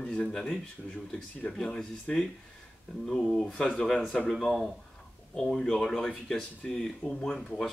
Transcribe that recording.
Dizaine d'années, puisque le géotextile a bien résisté. Nos phases de réensablement ont eu leur efficacité au moins pour